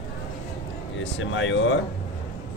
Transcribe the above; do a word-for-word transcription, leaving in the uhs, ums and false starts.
Esse é maior.